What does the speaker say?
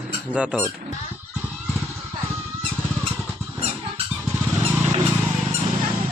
जात आहोत.